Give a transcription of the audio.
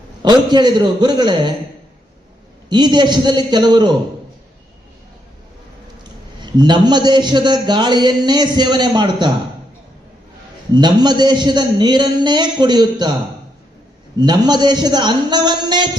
ಅವ್ರು ಕೇಳಿದ್ರು, ಗುರುಗಳೇ, ಈ ದೇಶದಲ್ಲಿ ಕೆಲವರು ನಮ್ಮ ದೇಶದ ಗಾಳಿಯನ್ನೇ ಸೇವನೆ ಮಾಡ್ತಾ, ನಮ್ಮ ದೇಶದ ನೀರನ್ನೇ ಕುಡಿಯುತ್ತಾ, ನಮ್ಮ ದೇಶದ ಅನ್ನವನ್ನೇ.